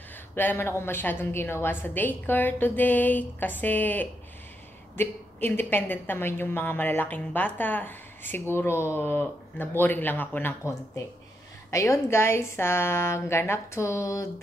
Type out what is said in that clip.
Wala naman ako masyadong ginawa sa daycare today kasi independent naman yung mga malalaking bata. Siguro na-boring lang ako ng konti. Ayun guys, ang ganap to.